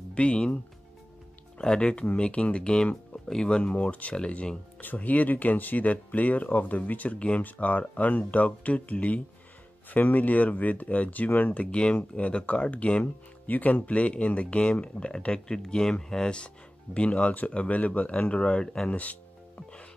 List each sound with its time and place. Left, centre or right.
0.1 s speech: left
1.6 s speech: centre
4.7 s speech: left; by 16.4 s centre
16.9 s speech: left